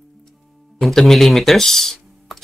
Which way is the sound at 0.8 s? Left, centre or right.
Centre.